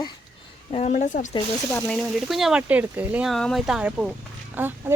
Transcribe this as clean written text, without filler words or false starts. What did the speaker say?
നമ്മുടെ സബ്സ്ക്രൈബേഴ്സ് പറഞ്ഞതിന് വേണ്ടിയിട്ട് കുഞ്ഞാ വട്ട എടുക്കുക, ഇല്ലെങ്കിൽ ആമായി താഴെ പോകും. അത്.